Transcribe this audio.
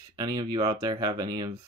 Any of you out there have any of